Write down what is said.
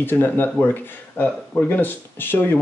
Ethernet network. We're going to show you.